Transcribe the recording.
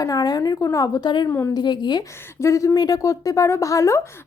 নারায়ণের কোনো অবতারের মন্দিরে গিয়ে যদি তুমি এটা করতে পারো ভালো।